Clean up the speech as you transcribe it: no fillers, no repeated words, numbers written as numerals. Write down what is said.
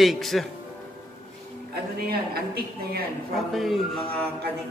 Cakes. Ano na yan, antique na yan. From mga.